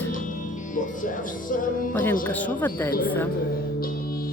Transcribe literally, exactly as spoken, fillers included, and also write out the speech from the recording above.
Бо це все Марінка, що ведеться?